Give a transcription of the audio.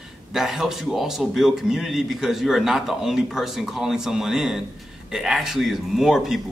That helps you also build community because you are not the only person calling someone in. It actually is more people.